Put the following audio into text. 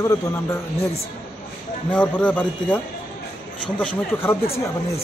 পরে তখন আমরা নিয়ে গেছি। নেওয়ার পরে বাড়ির থেকে সন্ধ্যার সময় একটু খারাপ দেখছি, আবার নিয়ে।